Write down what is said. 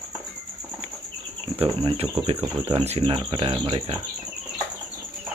untuk mencukupi kebutuhan sinar pada mereka.